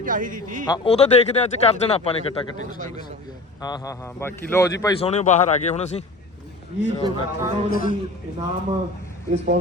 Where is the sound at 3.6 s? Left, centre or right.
Centre.